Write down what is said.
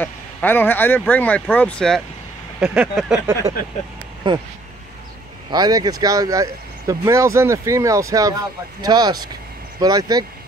I didn't bring my probe set. I think it's got, the males and the females have tusk, but I think.